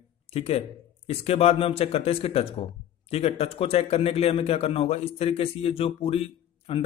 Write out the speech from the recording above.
ठीक है। इसके बाद में हम चेक करते हैं इसके टच को, ठीक है। टच को चेक करने के लिए हमें क्या करना होगा, इस तरीके से ये जो पूरी अंडर